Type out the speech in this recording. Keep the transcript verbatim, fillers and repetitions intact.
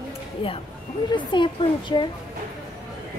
Yeah, we're just sampling the chair.